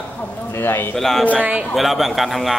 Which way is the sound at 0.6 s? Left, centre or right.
Left.